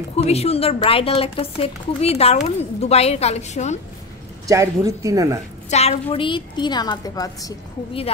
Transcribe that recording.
খুবই সুন্দর ব্রাইডাল একটা সেট, খুবই দারুণ দুবাইয়ের কালেকশন। 4 ভরি 3 আনা। 4 ভরি 3 আনাতে পাচ্ছি, খুবই।